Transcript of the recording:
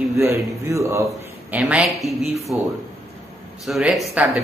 Give you a review of Mi TV4. So let's start the